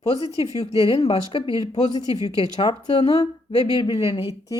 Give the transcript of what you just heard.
Pozitif yüklerin başka bir pozitif yüke çarptığını ve birbirlerine ittiğini.